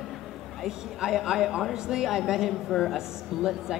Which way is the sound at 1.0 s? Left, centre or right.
Centre.